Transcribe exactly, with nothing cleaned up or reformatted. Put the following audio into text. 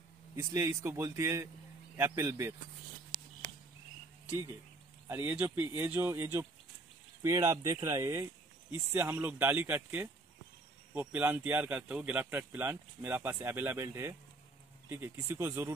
इसलिए इसको बोलती है एप्पल बेर, ठीक है। और ये जो ये जो ये जो पेड़ आप देख रहे हैं, इससे हम लोग डाली काट के वो प्लांट तैयार करते हो, ग्राफ्टेड प्लांट मेरा पास अवेलेबल है, ठीक है। किसी को जरूरत।